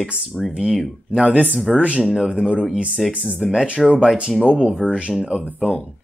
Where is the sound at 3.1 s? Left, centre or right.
Right.